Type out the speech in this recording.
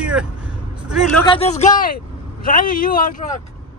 Look at this guy driving U-Haul truck.